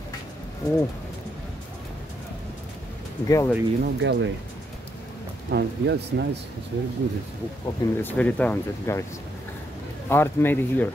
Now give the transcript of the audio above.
Oh, gallery, you know, gallery. Yeah, it's nice. It's very good. It's fucking, it's very talented guys. Art made here.